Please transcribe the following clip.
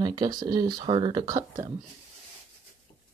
I guess it is harder to cut them.